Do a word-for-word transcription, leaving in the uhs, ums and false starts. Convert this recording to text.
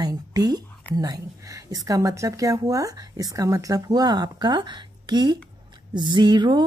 Ninety nine. इसका मतलब क्या हुआ? इसका मतलब हुआ आपका कि ज़ीरो।